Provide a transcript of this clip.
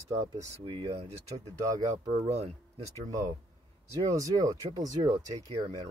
Stop us. We just took the dog out for a run. Mr. Mo. 00 000. Take care, man.